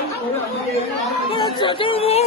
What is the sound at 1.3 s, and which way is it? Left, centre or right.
Speech, centre.